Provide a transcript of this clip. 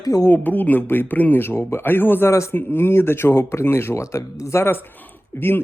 Його обруднив би і принижував би, а його зараз ні до чого принижувати. Зараз він.